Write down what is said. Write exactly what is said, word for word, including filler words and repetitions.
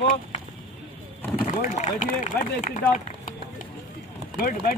Good, बैठिए, बैठ, sit down. Good, बैठ।